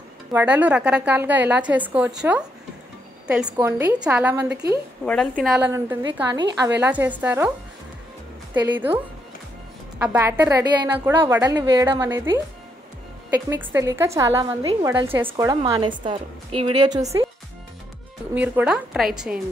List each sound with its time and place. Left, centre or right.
0.3 s a woman's voice: centre
3.5 s a woman's voice: centre
8.7 s a woman's voice: centre
18.3 s a woman's voice: centre